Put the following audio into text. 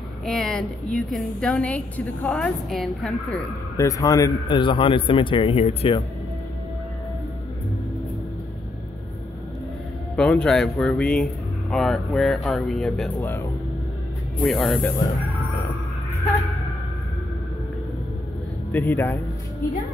And you can donate to the cause and come through. There's a haunted cemetery here too. Bone Drive, where are we a bit low? We are a bit low. Oh. Did he die? He died.